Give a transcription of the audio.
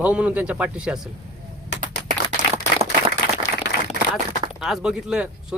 भाऊ म्हणून त्यांच्या पाठीशी असेल. आज बघितलं.